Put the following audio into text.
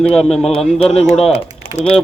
మిమ్మల్ని అందరినీ కూడా హృదయ.